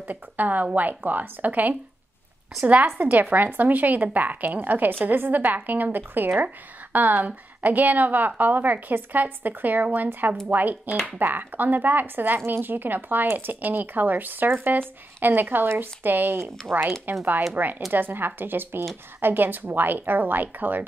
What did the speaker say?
The white gloss, okay? So that's the difference. Let me show you the backing. Okay, so this is the backing of the clear. Again, of all of our KissCuts, the clear ones have white ink back on the back, so that means you can apply it to any color surface and the colors stay bright and vibrant. It doesn't have to just be against white or light colored